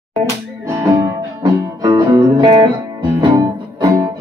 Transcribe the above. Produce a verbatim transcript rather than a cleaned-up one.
(no speech)